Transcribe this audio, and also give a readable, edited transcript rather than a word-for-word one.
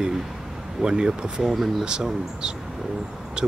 When you're performing the songs, or to